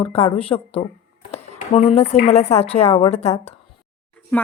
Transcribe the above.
काढू शकतो. म्हणूनच हे मला साचे आवडतात.